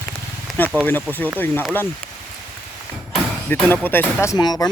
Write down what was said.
Napauwi na po si Utoy, naulan. Dito na po tayo sa taas, mga kaparmers.